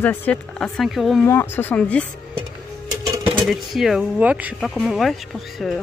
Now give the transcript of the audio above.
Assiettes à 5 € moins 70. Des petits wok, je sais pas comment, ouais, je pense que c'est.